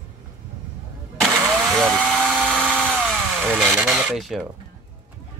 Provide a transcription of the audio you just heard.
Ayan. Ayan o, namamatay siya oh.